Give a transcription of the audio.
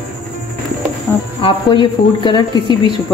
आपको ये food colour किसी भी सुपर